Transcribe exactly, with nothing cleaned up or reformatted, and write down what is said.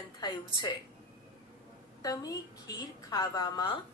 થયું છે. તમે ખીર ખાવામાં.